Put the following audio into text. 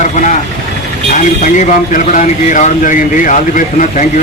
తరఫున ఆయనకు సంఘీభావం తెలపడానికి రావడం జరిగింది. All the best అన్న. Thank you.